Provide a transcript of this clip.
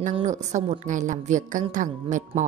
Năng lượng sau một ngày làm việc căng thẳng, mệt mỏi.